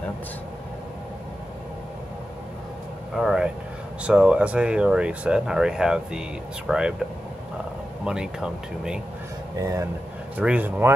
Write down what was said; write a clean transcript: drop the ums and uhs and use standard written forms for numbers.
Alright, so as I already said, I already have the Scribd money come to me, and the reason why